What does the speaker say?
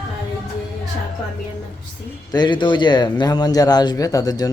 আর এই যে শাকও আমি রান্না করছি। তো এটি তো ওই যে মেহমান যারা আসবে তাদের জন্য।